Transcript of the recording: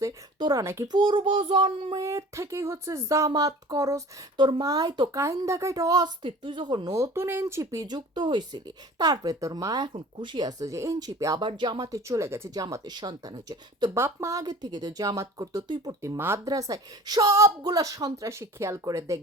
তোরা নাকি পূর্ব জন্মের থেকেই হচ্ছে জামাত করস। তোর মাই তো কাইন্দা কাইটা অস্থির। তুই যখন নতুন এনসিপি যুক্ত হয়েছিলি, তারপরে তোর মা এখন খুশি আছে যে এনসিপি আবার জামাতে চলে গেছে, জামাতের সন্তান হয়েছে। তোর বাপ মা আগে থেকে তো জামাত করতো, তুই পড়তি মাদ্রাসায়। সবগুলা সন্ত্রাসী খেয়াল করে দেখ।